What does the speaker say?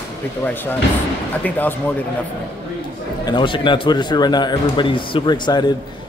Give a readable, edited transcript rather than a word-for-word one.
Pick the right shots. I think that was more than enough for me. And I was checking out Twitter sphere right now. Everybody's super excited.